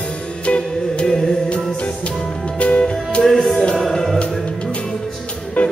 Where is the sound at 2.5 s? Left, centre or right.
Left.